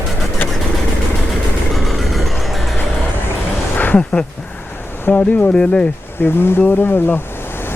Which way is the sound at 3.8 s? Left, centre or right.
Left.